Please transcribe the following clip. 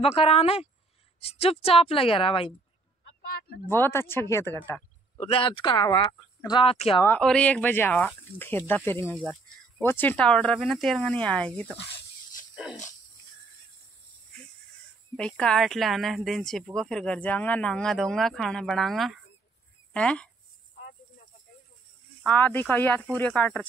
बकरा ने चुपचाप लगे रहा भाई, बहुत अच्छा खेत कटा। रात का आवा। रात की आवा और 1 बजे आवा खेत दा फिर में बार वो चिट्टा ऑर्डर भी ना तेरे नहीं आएगी तो भाई काट लाना, दिन छिप को फिर घर जाऊंगा, नहाऊंगा धोऊंगा, खाना बनाऊंगा। हैं आधी का याद पूरे काट।